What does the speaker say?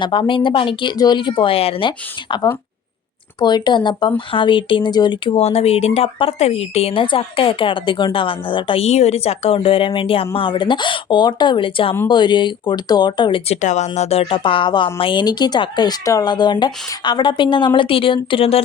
അപ്പം അമ്മ ഇന്ന് പണിക്ക് ജോലിക്ക് പോയായിരുന്നേ. അപ്പം പോയിട്ട് വന്നപ്പം ആ വീട്ടിൽ നിന്ന്, ജോലിക്ക് പോകുന്ന വീടിന്റെ അപ്പുറത്തെ വീട്ടിൽ നിന്ന് ചക്കയൊക്കെ അടർത്തിക്കൊണ്ടാണ് വന്നത് കേട്ടോ. ഈ ഒരു ചക്ക കൊണ്ടുവരാൻ വേണ്ടി അമ്മ അവിടുന്ന് ഓട്ടോ വിളിച്ച് 50 രൂപ കൊടുത്ത് ഓട്ടോ വിളിച്ചിട്ടാണ് വന്നത് കേട്ടോ. പാവം അമ്മ. എനിക്ക് ചക്ക ഇഷ്ടമുള്ളത് കൊണ്ട് അവിടെ പിന്നെ നമ്മൾ തിരുവനന്തപുരത്ത്.